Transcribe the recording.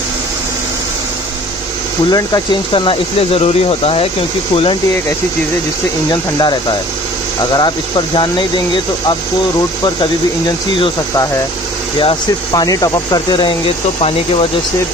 Coolant का change करना इसलिए ज़रूरी होता है क्योंकि कूलेंट ही एक ऐसी चीज़ है जिससे इंजन ठंडा रहता है। अगर आप इस पर ध्यान नहीं देंगे तो आपको रोड पर कभी भी इंजन सीज हो सकता है, या सिर्फ पानी टॉपअप करते रहेंगे तो पानी की वजह से।